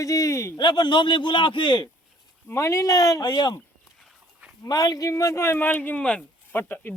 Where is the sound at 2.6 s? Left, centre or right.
Left.